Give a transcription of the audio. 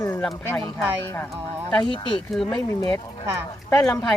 ลำไพ แป้นลำไพ ค่ะ อ๋อ ตาฮิติคือไม่มีเม็ด ค่ะ แป้นลำไพ